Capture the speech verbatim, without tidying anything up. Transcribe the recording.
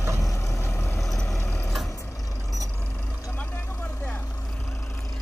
இந்த மண்டை எங்க போறது?